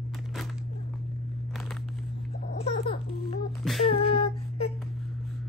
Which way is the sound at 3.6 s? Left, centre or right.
Centre.